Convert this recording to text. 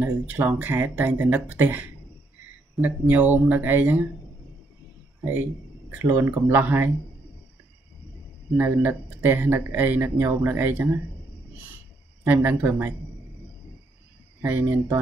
នៅឆ្លងខេត្តតែងតែនឹកផ្ទះ នឹកញោម នឹកអីចឹងហើយ ខ្លួនកំឡោះហើយនៅនឹកផ្ទះ នឹកអី នឹកញោម នឹកអីចឹងហើយ មិនដឹងធ្វើម៉េចហើយមានត។